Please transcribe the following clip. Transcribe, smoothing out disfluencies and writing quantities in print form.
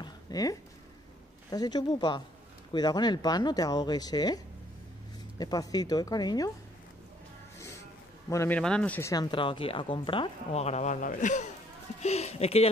¿Eh? ¿Te has hecho pupa? Cuidado con el pan, no te ahogues, ¿eh? Despacito, ¿eh, cariño? Bueno, mi hermana no sé si ha entrado aquí a comprar o a grabar, la verdad. Es que ella